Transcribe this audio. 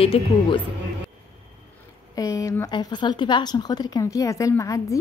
ولادك وجوزك. فصلت بقى عشان خاطر كان في عزال معدي.